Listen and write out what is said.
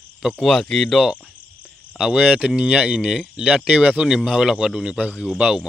ပကွၢ်က့ၤဒီး အဝဲတနံၤညါအံၤန့ၣ် လၢအတဲဝဲအသိးန့ၣ် မၤဝဲလီၤပှၤဒိၣ်န့ၣ် ပှၤဂံၢ်အိၣ်ဘါအိၣ်မ့ၢ်